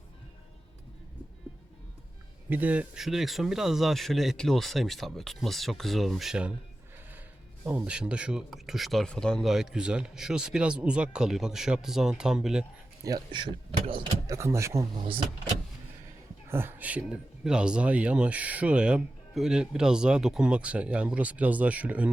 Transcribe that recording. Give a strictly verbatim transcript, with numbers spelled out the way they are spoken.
Bir de şu direksiyon biraz daha şöyle etli olsaymış tabii, tutması çok güzel olmuş yani. Onun dışında şu tuşlar falan gayet güzel. Şurası biraz uzak kalıyor. Bakın şu yaptığı zaman tam böyle, ya şöyle biraz daha yakınlaşmam lazım. Heh, şimdi biraz daha iyi ama şuraya böyle biraz daha dokunmak, yani burası biraz daha şöyle ön.